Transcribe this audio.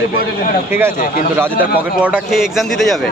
ঠিক আছে, কিন্তু রাজুদার পকেট পরোটা খেয়ে এক্সাম দিতে যাবে।